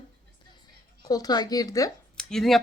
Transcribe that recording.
Koltuğa girdi. Yedin.